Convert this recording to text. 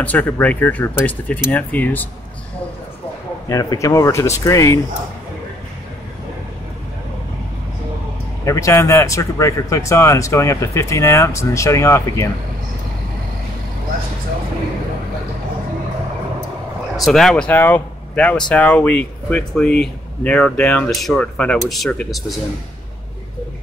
Circuit breaker to replace the 15 amp fuse. And if we come over to the screen, every time that circuit breaker clicks on, it's going up to 15 amps and then shutting off again. So that was how we quickly narrowed down the short to find out which circuit this was in.